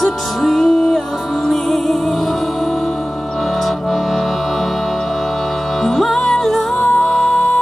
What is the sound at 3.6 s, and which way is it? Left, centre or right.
Music, centre.